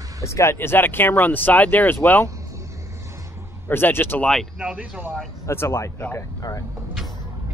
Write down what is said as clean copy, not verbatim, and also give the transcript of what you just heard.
It's got, is that a camera on the side there as well? Or is that just a light? No, these are lights. That's a light. Yeah. Okay. All right.